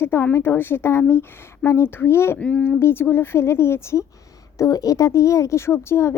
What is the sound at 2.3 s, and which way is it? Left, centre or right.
Speech, centre.